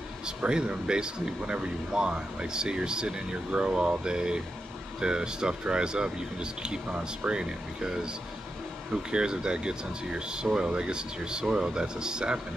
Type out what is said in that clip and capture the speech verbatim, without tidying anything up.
Spray them basically whenever you want. Like, say you're sitting in your grow all day, the stuff dries up, you can just keep on spraying it, because who cares if that gets into your soil? That gets into your soil, that's a saponin.